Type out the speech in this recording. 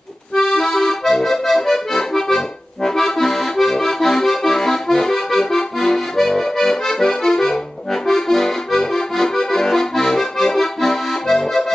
(no speech)